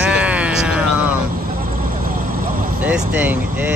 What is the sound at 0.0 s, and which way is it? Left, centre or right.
Music, centre.